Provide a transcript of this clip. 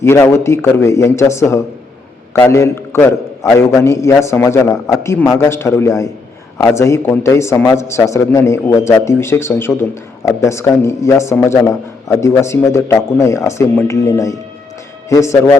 इरावती कर्वे यांच्यासह कालेलकर आयोगाने या समाजाला अतिमागास ठरवले आहे. आजही कोणत्याही समाजशास्त्रज्ञाने व जातीविषयक संशोधन अभ्यासकांनी या समाजाला आदिवासीमध्ये टाकू नये असे म्हटलेले नाही. हे सर्वात.